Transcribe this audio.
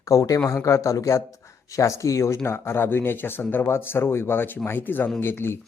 कवठे महांकाळ तालुक्यात शासकीय योजना राबविण्याच्या संदर्भात सर्व विभागाची माहिती जाणून घेतली.